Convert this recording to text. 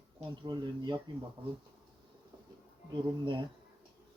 Kontrollerini yapayım bakalım. Durum ne?